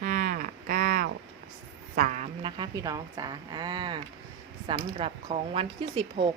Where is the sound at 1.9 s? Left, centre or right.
Right.